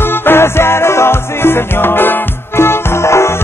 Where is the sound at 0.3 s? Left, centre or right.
Left.